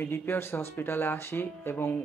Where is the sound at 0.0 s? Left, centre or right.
Left.